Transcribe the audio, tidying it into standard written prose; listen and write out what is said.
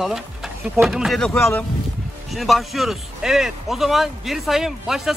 Şu koyduğumuz yere de koyalım. Şimdi başlıyoruz. Evet, o zaman geri sayım başlasın.